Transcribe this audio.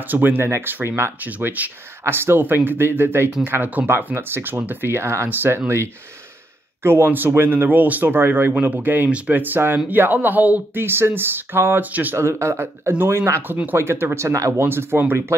To win their next three matches, which I still think that they can kind of come back from that 6-1 defeat and certainly go on to win, and they're all still very, very winnable games. But yeah, on the whole, decent cards, just annoying that I couldn't quite get the return that I wanted for him, but he played